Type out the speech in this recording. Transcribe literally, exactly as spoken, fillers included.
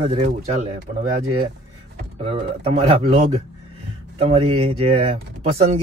જ રહેવું ચાલે. પણ હવે આજે તમારા બ્લોગ, તમારી જે પસંદગી.